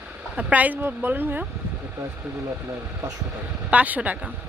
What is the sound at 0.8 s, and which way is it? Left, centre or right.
Speech, right.